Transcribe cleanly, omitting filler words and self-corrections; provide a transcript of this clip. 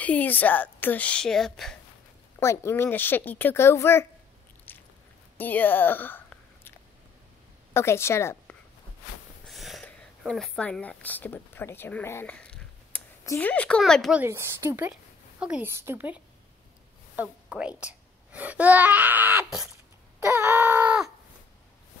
He's at the ship. What, you mean the ship you took over? Yeah. Okay, shut up. I'm gonna find that stupid predator man. Did you just call my brother stupid? How could you stupid? Oh, great. Ah! Ah!